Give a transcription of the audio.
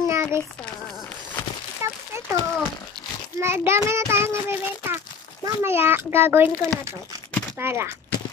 Na guys, oh. Tapos ito, madami na tayong ibebenta. Mamaya, gagawin ko na to. Para.